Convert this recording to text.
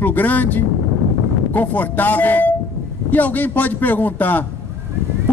Grande, confortável. E alguém pode perguntar,